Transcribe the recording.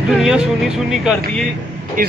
दुनिया सूनी सूनी कर दी है।